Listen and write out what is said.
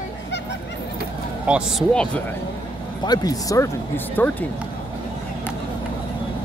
A suave. Pipey serving. He's 13.